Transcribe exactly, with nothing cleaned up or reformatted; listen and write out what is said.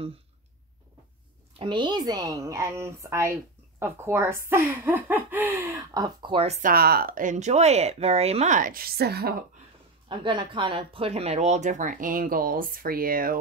Amazing. And I, of course, of course, uh, enjoy it very much. So I'm gonna kind of put him at all different angles for you.